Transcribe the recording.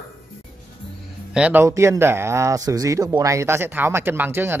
Thế đầu tiên để xử lý được bộ này thì ta sẽ tháo mạch cân bằng trước.